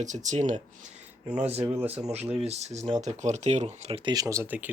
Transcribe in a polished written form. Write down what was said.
Ці ціни. І в нас з'явилася можливість зняти квартиру практично за такі.